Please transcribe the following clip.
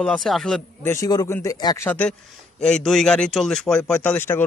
আছে। আসলে দেশি গরু কিন্তু একসাথে এই দুই গাড়ি 40-45টা গরু।